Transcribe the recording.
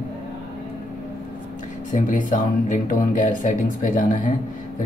Simply sound ringtone settings पे जाना है। फिर।